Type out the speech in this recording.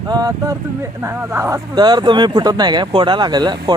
तर तुम्ही नाही, माझा आवाज. तर तुम्ही फुटत नाही काय? फोडा लागेल.